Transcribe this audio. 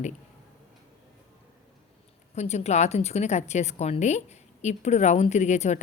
కొంచెం క్లాత్ ఉంచుకుని కట్ చేసుకోండి. ఇప్పుడు రౌండ్ తిరిగే చోట.